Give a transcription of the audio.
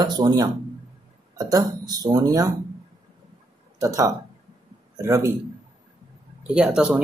सोनिया तथा रवि, ठीक है, अतः सोनिया।